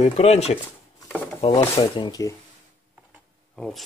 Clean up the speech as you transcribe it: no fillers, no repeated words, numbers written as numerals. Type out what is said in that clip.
Экранчик полосатенький. Вот.